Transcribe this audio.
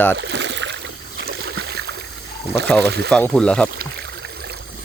าศ มาเข้ากับสิฟังพุ่นแล้วครับ